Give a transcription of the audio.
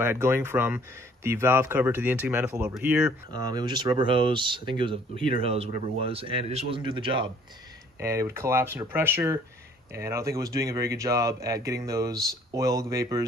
I had going from the valve cover to the intake manifold over here. It was just a rubber hose. I think it was a heater hose, whatever it was, and it just wasn't doing the job. And it would collapse under pressure, and I don't think it was doing a very good job at getting those oil vapors.